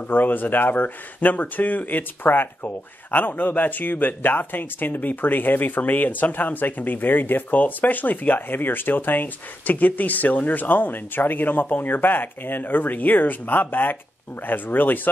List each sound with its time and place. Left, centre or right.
0.1 s speech: left